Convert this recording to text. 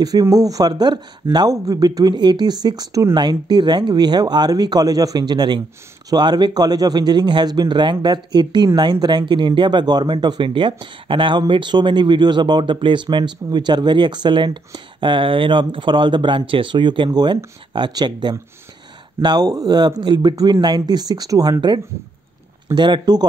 If we move further, now between 86 to 90 rank, we have RV College of Engineering. So RV College of Engineering has been ranked at 89th rank in India by Government of India. And I have made so many videos about the placements, which are very excellent, for all the branches. So you can go and check them. Now, between 96 to 100, there are two